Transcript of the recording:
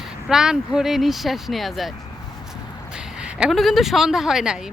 প্রাণ ভরে নিঃশ্বাস নেওয়া যায়। এখনো কিন্তু সন্ধ্যা হয় নাই।